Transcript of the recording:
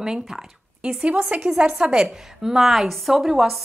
Comentário. E se você quiser saber mais sobre o assunto,